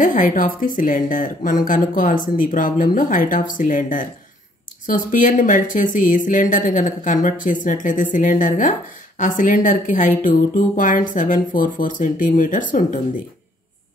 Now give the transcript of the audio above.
Height of the cylinder మనం కనుక్కోవాల్సింది ఈ ప్రాబ్లంలో height of cylinder. So స్పియర్ని melt చేసి సిలిండర్ని కనుక కన్వర్ట్ చేసినట్లయితే సిలిండర్గా, ఆ సిలిండర్కి హైట్ 2.744 సెంటీమీటర్స్ ఉంటుంది.